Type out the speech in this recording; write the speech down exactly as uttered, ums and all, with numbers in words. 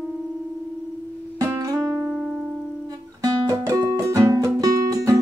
(no speech)